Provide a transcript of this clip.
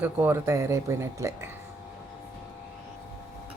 కూర తయారైపోయినట్లే.